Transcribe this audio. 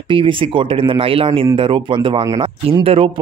PVC coated இந்த nylon இந்த rope வந்து வாங்கினா இந்த ரோப்.